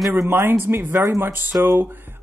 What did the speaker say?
And it reminds me very much so